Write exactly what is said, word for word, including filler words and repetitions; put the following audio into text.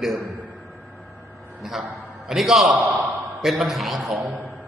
เดิม นะครับ อันนี้ก็ เป็นปัญหาของ